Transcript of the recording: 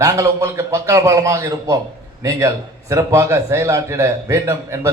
நாங்கள் உங்களுக்கு பக்கபலமாக இருப்போம். நீங்கள் சிறப்பாக செயலாற்றிட வேண்டும் என்பது.